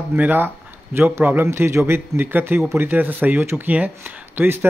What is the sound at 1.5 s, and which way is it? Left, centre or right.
Speech, right.